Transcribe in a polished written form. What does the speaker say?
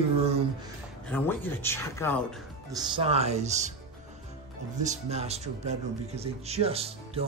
Room, and I want you to check out the size of this master bedroom because they just don't.